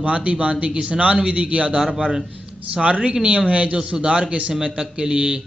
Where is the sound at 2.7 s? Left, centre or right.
Right.